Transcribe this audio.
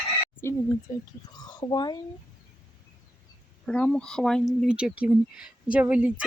І дивіться, які хвайні. Прямо хвайні. Дивіться, які вони. Вже.